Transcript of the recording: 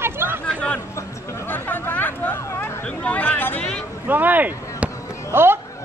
Đứng lùi lại tí. Vương ơi. Tốt.